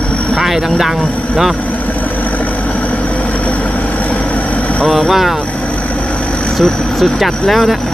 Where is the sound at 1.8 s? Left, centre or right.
Left.